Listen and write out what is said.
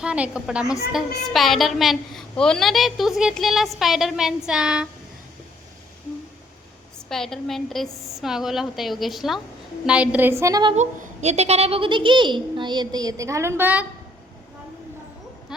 छान आहे कपडा, मस्त आहे. स्पायडरमॅन हो ना रे, तूच घेतलेला स्पायडरमॅनचा. स्पायडरमॅन ड्रेस मागवला होता योगेशला. नाईट ड्रेस आहे ना बाबू? येते का नाही बघू दे की. हा, येते येते, घालून बघ.